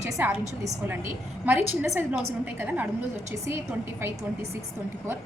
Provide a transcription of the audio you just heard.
వచ్చేసి 6 ఇంచులు తీసుకోవాలండి. మరి చిన్న సైజ్ బ్లౌజులు ఉంటాయి కదా, నడుము లూజ్ వచ్చేసి 25, 26, 24.